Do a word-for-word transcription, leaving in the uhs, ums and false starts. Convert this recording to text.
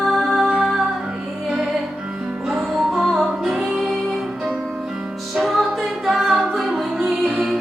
У вогні, що ти дав би мені.